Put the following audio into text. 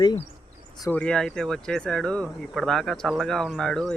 సూర్య అయితే వచ్చేసాడు. ఇప్పటిదాకా చల్లగా ఉన్నాడు.